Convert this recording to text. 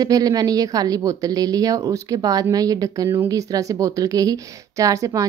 पहले मैंने ये खाली बोतल ले ली है और उसके बाद मैं ये ढक्कन लूँगी। इस तरह से बोतल के ही 4 से 5।